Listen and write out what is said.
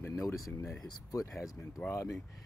Been noticing that his foot has been throbbing.